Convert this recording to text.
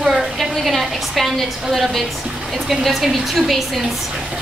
We're definitely going to expand it a little bit. There's going to be two basins.